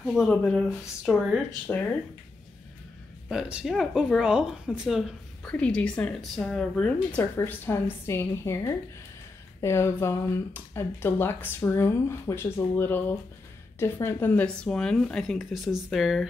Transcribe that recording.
A little bit of storage there. But yeah, overall, it's a pretty decent room. It's our first time staying here. They have a deluxe room, which is a little different than this one. I think this is their